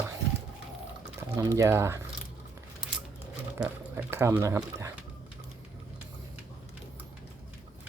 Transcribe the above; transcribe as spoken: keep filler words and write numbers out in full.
ถังน้ำยา แล้วก็แวคคัมนะครับ